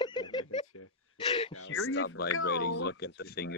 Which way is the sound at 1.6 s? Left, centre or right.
Left.